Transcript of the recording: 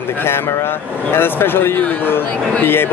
The camera, and especially you will be able.